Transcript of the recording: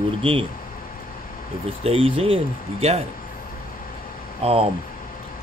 Do it again. If it stays in, we got it.